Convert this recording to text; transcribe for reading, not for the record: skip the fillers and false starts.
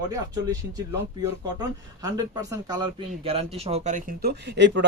Body 48 inch long, pure cotton, 100% colour print guarantee সহকারে কিন্তু এই।